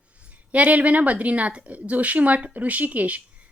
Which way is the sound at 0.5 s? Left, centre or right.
Right.